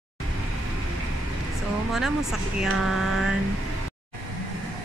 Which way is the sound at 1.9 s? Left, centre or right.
Centre.